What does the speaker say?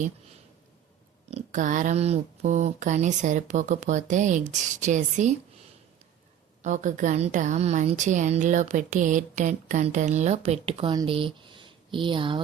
కారం, ఉప్పు కానీ సరిపోకపోతే అడ్జస్ట్ చేసి ఒక గంట మంచి ఎండలో పెట్టి ఎయిర్ టైట్ కంటైనర్లో పెట్టుకోండి. ఈ.